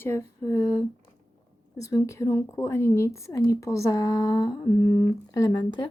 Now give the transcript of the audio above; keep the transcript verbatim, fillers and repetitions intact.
W złym kierunku, ani nic, ani poza mm, elementy.